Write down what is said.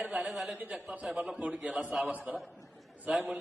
झाल्या झाल्या की जगताप साहेबांना फोन केला 6 वाजता. साहेब म्हणले.